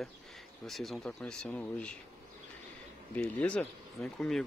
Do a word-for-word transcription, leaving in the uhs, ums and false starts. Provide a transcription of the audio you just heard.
Que vocês vão estar conhecendo hoje. Beleza? Vem comigo.